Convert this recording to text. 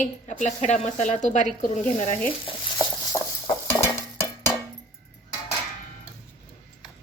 आपला खडा मसाला तो बारीक करून घेणार आहे.